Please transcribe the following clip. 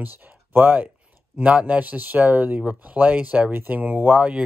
but not necessarily replace everything while you're